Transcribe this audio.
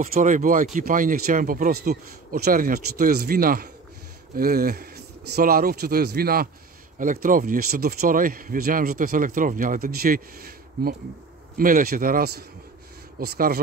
Wczoraj była ekipa i nie chciałem po prostu oczerniać, czy to jest wina solarów, czy to jest wina elektrowni. Jeszcze do wczoraj wiedziałem, że to jest elektrownia, ale to dzisiaj mylę się teraz. Oskarżam.